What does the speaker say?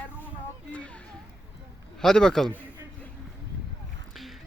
Hadi bakalım.